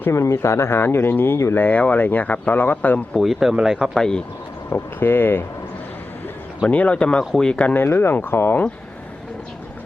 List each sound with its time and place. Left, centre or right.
0.1 s speech: left
0.8 s speech: left
1.5 s speech: left
3.2 s speech: centre
3.9 s speech: centre
4.7 s speech: left
6.7 s speech: left
7.3 s speech: centre
7.5 s speech: left
7.8 s speech: left